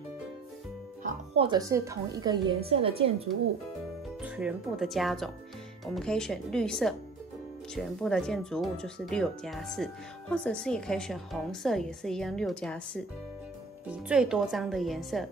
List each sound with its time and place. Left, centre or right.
1.0 s a woman's voice: centre
4.2 s speech: centre